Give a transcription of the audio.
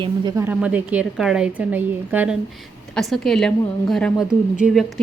म्हणजे घरामध्ये केर काढायचा नाही आहे, कारण असं केल्यामुळं घरामधून जी व्यक्ती.